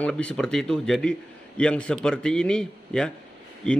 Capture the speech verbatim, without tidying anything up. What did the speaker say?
Lebih seperti itu. Jadi yang seperti ini ya.